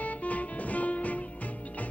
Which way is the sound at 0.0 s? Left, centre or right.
Left.